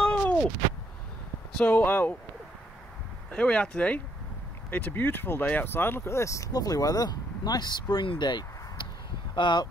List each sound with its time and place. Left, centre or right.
0.0 s a sound: centre
1.6 s speech: left
3.3 s speech: centre; by 9.7 s left